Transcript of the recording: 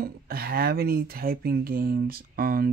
Have any typing games on.